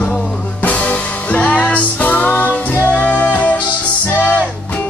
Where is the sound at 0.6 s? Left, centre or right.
Left.